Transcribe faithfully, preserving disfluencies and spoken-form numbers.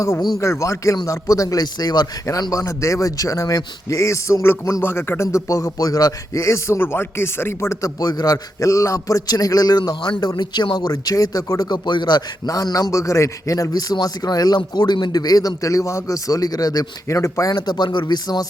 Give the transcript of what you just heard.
உங்கள் வாழ்க்கையில் அந்த அற்புதங்களை செய்வார். என் அன்பான தேவ ஜனமே, இயேசு உங்களுக்கு முன்பாக கடந்து போக போகிறார். இயேசு உங்கள் வாழ்க்கையை சரிப்படுத்த போகிறார். எல்லா பிரச்சனைகளிலிருந்து ஆண்டவர் நிச்சயமாக ஒரு ஜெயத்தை கொடுக்க போகிறார். நான் நம்புகிறேன். என்னால் விசுவாசிக்கிறோம் எல்லாம் கூடும் என்று வேதம் தெளிவாக சொல்லுகிறது. என்னுடைய பயணத்தை பாருங்க, ஒரு விசுவாச.